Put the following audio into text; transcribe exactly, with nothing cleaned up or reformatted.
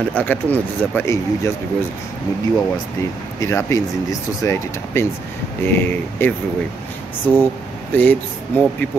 Akatonodzidza pa A U just because Mudiwa was there. It happens in this society, it happens uh, everywhere. So perhaps more people.